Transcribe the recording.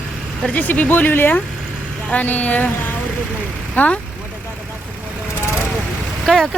तर JCB बोलवली हा. आणि हा काय?